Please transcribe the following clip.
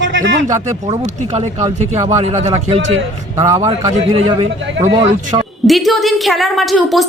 এবং যাতে পরবর্তীকালে কাল থেকে আবার এরা যারা খেলছে তারা আবার কাজে ফিরে যাবে, প্রবল উৎসাহ। দ্বিতীয় দিন খেলার মাঠে উপস্থিত।